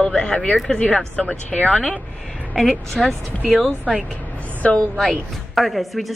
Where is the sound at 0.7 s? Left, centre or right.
Left.